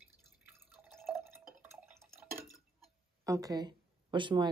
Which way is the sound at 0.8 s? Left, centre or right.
Centre.